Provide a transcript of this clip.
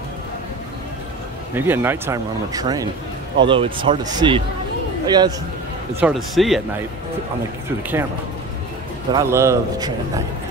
Maybe a nighttime run on the train, although it's hard to see. Hey guys, it's hard to see at night through the camera, but I love the train at night.